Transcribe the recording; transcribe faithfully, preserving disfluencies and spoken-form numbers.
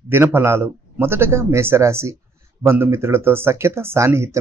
దినఫలాలు. మొదటగా మేషరాశి. బంధుమిత్రులతో సఖ్యత, సాన్నిహిత్యం.